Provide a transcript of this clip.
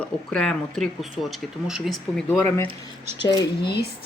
Окремо три кусочки, тому що він з помідорами ще їсть.